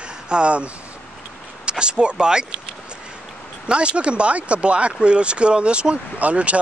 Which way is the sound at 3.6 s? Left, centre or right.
Right.